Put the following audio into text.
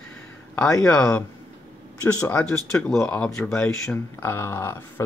I just took a little observation for